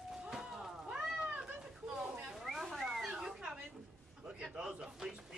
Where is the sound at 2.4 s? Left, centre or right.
Centre.